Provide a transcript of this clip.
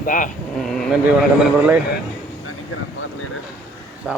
நன்றி, வணக்கம் நண்பர்களே.